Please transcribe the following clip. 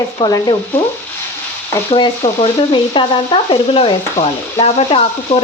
వేసుకోవాలండి ఉప్పు, ఎక్కువ వేసుకోకూడదు. మిగతాదంతా పెరుగులో వేసుకోవాలి, లేకపోతే ఆకుకూర.